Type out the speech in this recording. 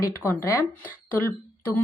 ಇಟ್ಕೊಂಡ್ರೆ ತುಂಬ.